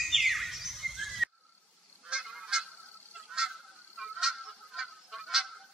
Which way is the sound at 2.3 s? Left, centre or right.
Centre.